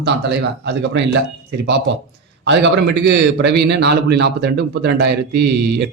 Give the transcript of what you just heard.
தலைவன், அதுக்கப்புறம் இல்லை. சரி பார்ப்போம். அதுக்கப்புறமேட்டுக்கு பிரவீன் 4.42, 32,800.